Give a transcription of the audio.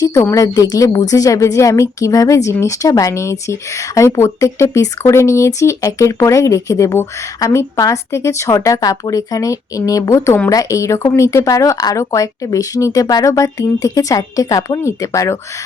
তোমরা দেখলে বুঝে যাবে যে আমি কিভাবে জিনিসটা বানিয়েছি। আমি প্রত্যেকটা পিস করে নিয়েছি, একের পর এক রেখে দেব। আমি 5 থেকে 6টা কাপড় এখানে নেব। তোমরা এই রকম নিতে পারো, আরও কয়েকটা বেশি নিতে পারো, বা 3 থেকে 4টে কাপড় নিতে পারো।